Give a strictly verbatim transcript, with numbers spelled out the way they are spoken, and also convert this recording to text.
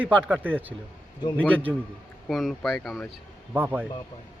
পাট কাটতে যাচ্ছিল নিজের জমিতে। কোন পায়ে কামড়েছে? বাঁ পায়ে।